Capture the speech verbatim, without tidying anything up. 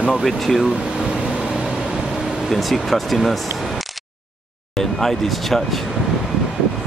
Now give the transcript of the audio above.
Not wait till you can see crustiness and eye discharge.